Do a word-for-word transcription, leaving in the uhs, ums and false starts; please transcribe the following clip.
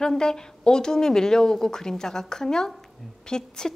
그런데 어둠이 밀려오고 그림자가 크면 네. 빛이